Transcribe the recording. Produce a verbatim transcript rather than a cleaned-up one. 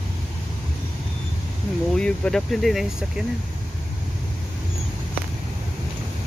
Muyog pa dapat din eh sakyanan.